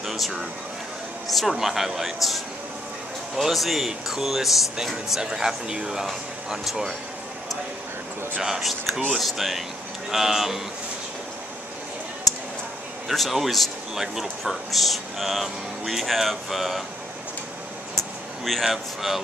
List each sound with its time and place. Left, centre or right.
0.0 s speech: centre
8.4 s speech: centre
13.1 s speech: centre
17.9 s a sound: centre
18.6 s speech: centre